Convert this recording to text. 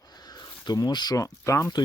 Тому що там той.